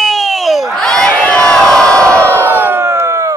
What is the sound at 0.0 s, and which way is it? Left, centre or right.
Crowd, centre.